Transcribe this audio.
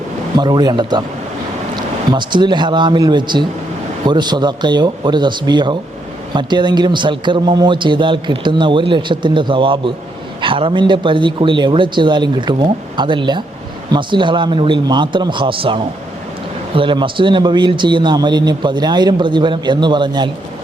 മറുപടി കണ്ടെത്താം. മസ്ജിദുൽ ഹറാമിൽ വെച്ച് ഒരു സ്വദഖയോ ഒരു തസ്ബീഹോ മറ്റേതെങ്കിലും സൽക്കർമ്മമോ ചെയ്താൽ കിട്ടുന്ന 1 ലക്ഷത്തിന്റെ സവാബ് ഹറമിന്റെ പരിധിക്കുള്ളിൽ എവിടെ ചെയ്താലും കിട്ടുമോ? അതല്ല മസ്ജിദുൽ ഹറാമിനുള്ളിൽ മാത്രം ഖാസാണോ? അതുപോലെ മസ്ജിദ് നബവിയിൽ ചെയ്യുന്ന അമലിന് 10,000 പ്രതിഫലം എന്ന് പറഞ്ഞാൽ